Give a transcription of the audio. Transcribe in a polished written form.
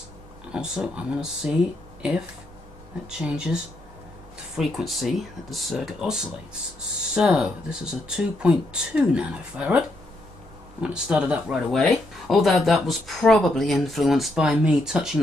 Also, I want to see if that changes the frequency that the circuit oscillates. So this is a 2.2 nanofarad. I'm going to start it up right away, although that was probably influenced by me touching